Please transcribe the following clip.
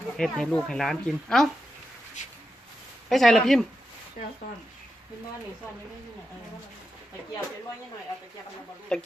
เฮ็ดให้ลูกให้หลานกิน เอ้า ไปใส่ละพิมพ์ เจ้าซ่อน เป็นบ่หนึ่งซ่อนยังไม่อยู่ไหนเออตะเกียบเป็นบ่ยังหน่อยเอาตะเกียบมาบ่ลูก